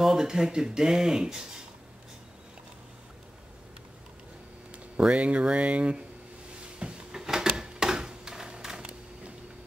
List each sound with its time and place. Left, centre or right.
0.0 s speech: centre
4.9 s speech: right
6.8 s a sound: centre